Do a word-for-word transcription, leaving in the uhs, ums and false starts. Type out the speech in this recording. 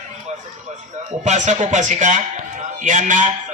उपासक उपासिका यांना.